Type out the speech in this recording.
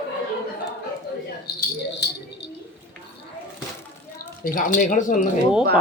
আপনি এখানে শোন নাকি? ও।